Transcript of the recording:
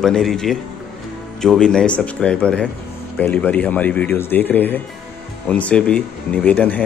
बने रहिए। जो भी नए सब्सक्राइबर है, पहली बारी हमारी वीडियोस देख रहे हैं, उनसे भी निवेदन है।